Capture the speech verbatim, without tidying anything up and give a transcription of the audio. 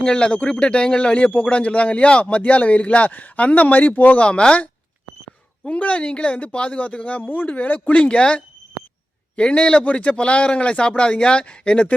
அந்த குறிப்பிட்ட டைங்களில் வெளியே போகக்கூடாதுன்னு சொல்லுவாங்க இல்லையா, மத்தியான வெயிலுக்குல, அந்த மாதிரி போகாமல் உங்களை நீங்களே வந்து பாதுகாத்துக்கோங்க. மூன்று வேளை குளிங்க. எண்ணெயில் பொரித்த பலகாரங்களை சாப்பிடாதீங்க. என்ன.